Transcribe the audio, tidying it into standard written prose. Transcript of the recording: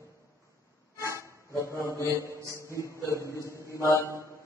પ્રકરણ 2, સ્થિત સ્થિતિમાન.